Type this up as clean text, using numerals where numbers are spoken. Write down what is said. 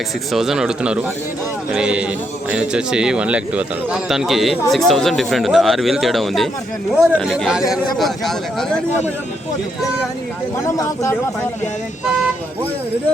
6,000 అడుగుతున్నారు. మరి ఆయన వచ్చేసి 1,12,000. మొత్తానికి 6,000 డిఫరెంట్ ఉంది, 6,000 తేడా ఉంది దానికి.